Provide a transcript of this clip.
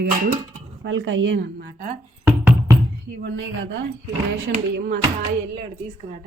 గారు వాళ్ళకి అయ్యానమాట. ఇవి ఉన్నాయి కదా, ఈ రేషన్ బియ్యం మా సాయి వెళ్ళాడు తీసుకురావటానికి.